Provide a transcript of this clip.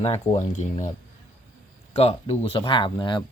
น่ากลัวจริงๆนะครับ ก็ดูสภาพนะครับ